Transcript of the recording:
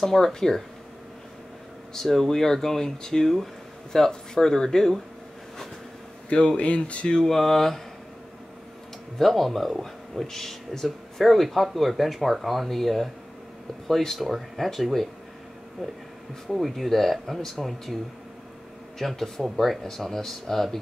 Somewhere up here. So we are going to, without further ado, go into Vellamo, which is a fairly popular benchmark on the Play Store. Actually, wait, before we do that, I'm just going to jump to full brightness on this.